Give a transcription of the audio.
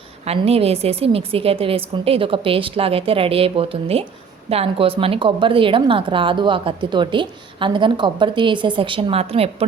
అన్నీ వేసేసి మిక్సీకి అయితే వేసుకుంటే ఇది ఒక పేస్ట్ లాగా అయితే రెడీ అయిపోతుంది. దానికోసమని కొబ్బరి తీయడం నాకు రాదు ఆ కత్తితోటి, అందుకని కొబ్బరి తీసే సెక్షన్ మాత్రం ఎప్పుడు.